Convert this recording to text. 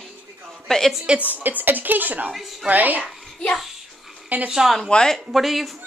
But it's educational, right? Yeah. And it's on what? What are you?